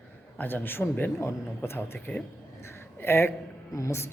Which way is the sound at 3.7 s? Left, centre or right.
Left.